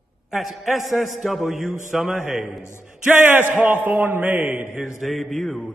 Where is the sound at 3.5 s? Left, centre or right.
Right.